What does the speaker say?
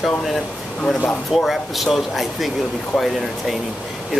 Shown in it. We're in about 4 episodes. I think it'll be quite entertaining.